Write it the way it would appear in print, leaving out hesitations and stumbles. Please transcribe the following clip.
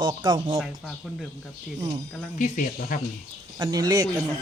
ออก96 สายฟ้าคนเดิมกับเจ๊แดงกำลัง พิเศษเหรอครับนี่ อันนี้เลขอัน